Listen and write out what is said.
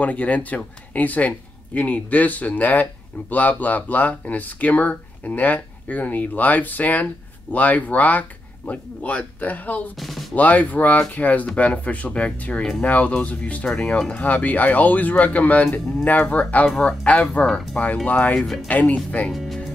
Want to get into. And he's saying, you need this and that and blah, blah, blah, and a skimmer and that. You're going to need live sand, live rock. I'm like, what the hell? Live rock has the beneficial bacteria. Now, those of you starting out in the hobby, I always recommend never, ever, ever buy live anything.